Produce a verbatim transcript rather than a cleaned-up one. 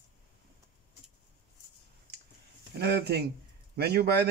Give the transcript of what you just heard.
Another thing, when you buy the